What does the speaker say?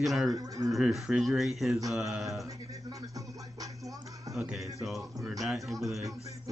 Gonna refrigerate his Okay, so we're not able to.